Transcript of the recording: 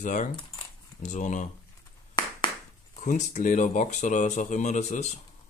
Sagen. In so einer Kunstlederbox oder was auch immer das ist.